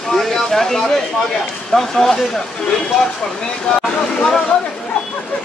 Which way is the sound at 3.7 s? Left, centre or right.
Left.